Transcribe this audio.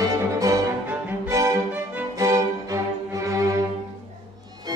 (no speech)